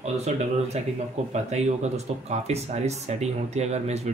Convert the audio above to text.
और दोस्तों double setting में आपको पता ही होगा दोस्तों काफ़ी सारी सेटिंग होती है। अगर मैं इस